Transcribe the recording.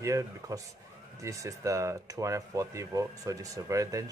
Here because this is the 240 volt, so this is very dangerous.